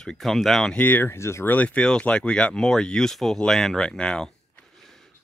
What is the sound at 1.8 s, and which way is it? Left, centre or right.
Speech, centre.